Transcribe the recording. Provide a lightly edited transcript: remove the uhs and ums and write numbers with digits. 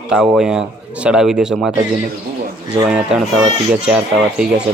તાવો અહીંયા ચડાવી દેશે માતાજીને. જો અહીંયા 3 તાવા થઈ ગયા, 4 તાવા થઈ ગયા છે.